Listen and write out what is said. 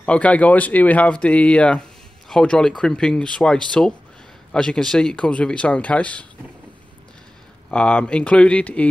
Okay guys, here we have the hydraulic crimping swage tool. As you can see, it comes with its own case. Included